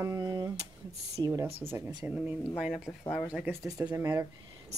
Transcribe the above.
Let's see, what else was I going to say? Let me line up the flowers. I guess this doesn't matter.